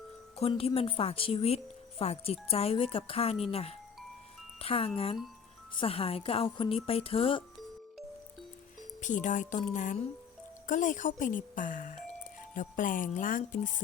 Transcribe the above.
คนที่มันฝากชีวิตฝากจิตใจไว้กับข้านี่นะ ถ้างั้น สหายก็เอาคนนี้ไปเถอะ ผีดอยตนนั้นก็เลยเข้าไปในป่า แล้วแปลงร่างเป็นเสือ